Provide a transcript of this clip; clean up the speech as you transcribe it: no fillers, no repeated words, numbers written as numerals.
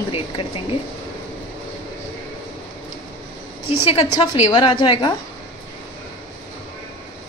Great कर देंगे, जिससे एक अच्छा फ्लेवर आ जाएगा।